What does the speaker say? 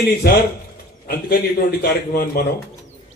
Sir. అందుకని ఇటువంటి కార్యక్రమాన్ని మనం.